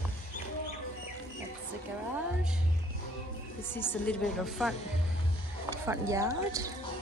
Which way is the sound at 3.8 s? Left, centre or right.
Centre.